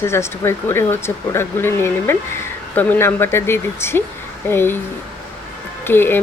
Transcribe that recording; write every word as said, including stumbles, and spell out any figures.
Justify করে হচ্ছে প্রোডাক্টগুলি নিয়ে নেবেন। তো আমি নাম্বারটা দিয়ে দিচ্ছি, এই কে।